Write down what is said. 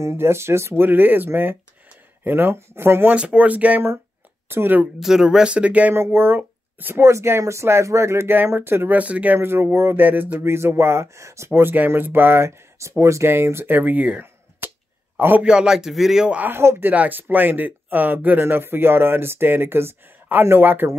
That's just what it is, man. You know, from one sports gamer to the rest of the gamer world, sports gamer slash regular gamer to the rest of the gamers of the world. That is the reason why sports gamers buy sports games every year. I hope y'all liked the video. I hope that I explained it good enough for y'all to understand it, because I know I can.